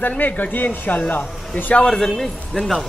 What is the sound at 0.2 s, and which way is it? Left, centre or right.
Speech, left.